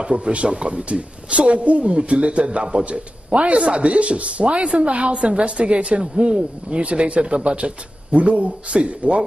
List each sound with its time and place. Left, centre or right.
0.0 s speech: right